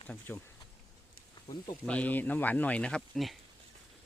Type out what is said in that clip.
ท่านผู้ชม ฝนตก มีน้ำหวานหน่อยนะครับเนี่ย